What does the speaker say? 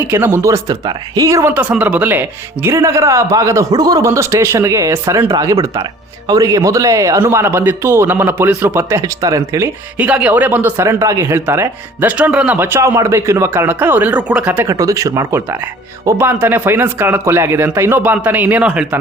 ತನಿಖೆಯನ್ನು ಮುಂದುವರಿಸ್ತಿರ್ತಾರೆ. ಹೀಗಿರುವಂಥ ಸಂದರ್ಭದಲ್ಲಿ ಗಿರಿನಗರ ಭಾಗದ ಹುಡುಗರು ಬಂದು ಸ್ಟೇಷನ್ಗೆ ಸರೆಂಡರ್ ಆಗಿ ಬಿಡ್ತಾರೆ. ಅವರಿಗೆ ಮೊದಲೇ ಅನುಮಾನ ಬಂದಿತ್ತು, ನಮ್ಮನ್ನು ಪೊಲೀಸರು ಪತ್ತೆ ಹಚ್ಚುತ್ತಾರೆ ಅಂತ ಹೇಳಿ. ಹೀಗಾಗಿ ಅವರೇ ಬಂದು ಸರೆಂಡರ್ ಆಗಿ ಹೇಳ್ತಾರೆ. ದರ್ಶನ್ರನ್ನ ಬಚಾವ್ ಮಾಡಬೇಕು ಎನ್ನುವ ಕಾರಣಕ್ಕೆ ಅವರೆಲ್ಲರೂ ಕೂಡ ಕತೆ ಕಟ್ಟೋದಕ್ಕೆ ಶುರು ಮಾಡ್ಕೊಳ್ತಾರೆ. ಒಬ್ಬ ಅಂತಾನೆ ಫೈನಾನ್ಸ್ ಕಾರಣಕ್ಕೆ ಕೊಲೆ ಆಗಿದೆ ಅಂತ, ಇನ್ನೊಬ್ಬ ಅಂತಾನೆ ಇನ್ನೇನೋ ಹೇಳ್ತಾನೆ.